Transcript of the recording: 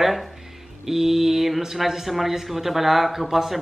E nos finais de semana diz que eu vou trabalhar, que eu posso.